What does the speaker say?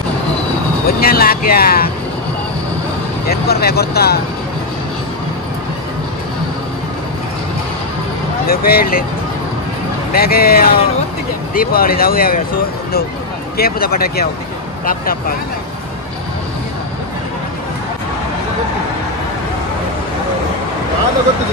ಒಂಜೆಲ್ಲ ಹಾಕಿಯ ಎನ್ಕೊರ್ವೆ ಕೊರ್ತಾ ಇದು ಬೇಳೆ ಬೇಗ ದೀಪಾವಳಿ ಅವು ಯಾವ ಒಂದು ಕೇಪುದ ಪಟಾಕಿ ಅವು ಟಾಪ್ ಟಾಪ್.